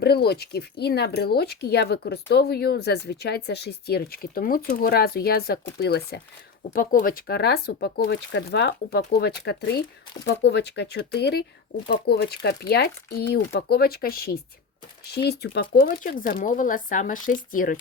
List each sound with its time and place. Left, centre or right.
0.0 s speech: left